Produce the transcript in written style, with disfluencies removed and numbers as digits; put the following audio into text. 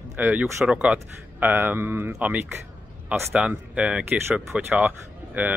lyuksorokat, amik aztán később, hogyha